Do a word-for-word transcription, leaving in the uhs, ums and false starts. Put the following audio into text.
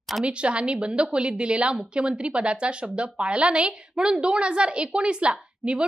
अमित शहांनी बंद खोलीत दिलेला मुख्यमंत्री पदाचा शब्द पाळला नाही म्हणून दोन हजार एकोणीसला. निवडणूक.